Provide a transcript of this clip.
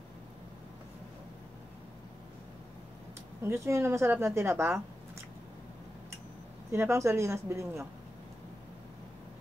Kung gusto niyo na masarap na tinapa, tinapang Salinas bilhin niyo.